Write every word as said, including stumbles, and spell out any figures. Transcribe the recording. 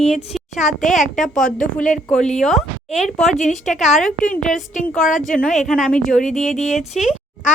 নিয়েছি, সাথে একটা পদ্ম ফুলের কলিও। এরপর জিনিসটাকে আরও একটু ইন্টারেস্টিং করার জন্য এখানে আমি জড়ি দিয়ে দিয়েছি।